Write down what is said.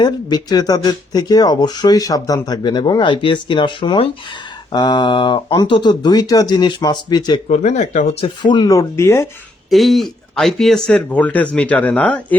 বিক্রেতাদের থেকে অবশ্যই সাবধান থাকবেন এবং আইপিএস কেনার সময় অন্তত দুইটা জিনিস must be check করবেন। একটা হচ্ছে ফুল লোড দিয়ে এই আইপিএস এর ভোল্টেজ মিটারে না,